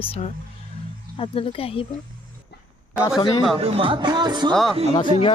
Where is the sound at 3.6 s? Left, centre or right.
Right.